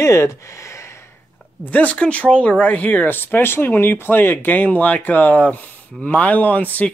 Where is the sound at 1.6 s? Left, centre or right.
Left.